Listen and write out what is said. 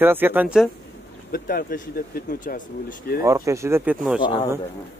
Краска qancha? Bitta orqa eshigida пятно chasi bo'lishi kerak. Orqa eshigida пятно cha.